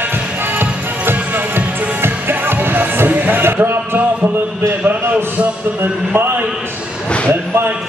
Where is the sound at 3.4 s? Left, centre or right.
Right.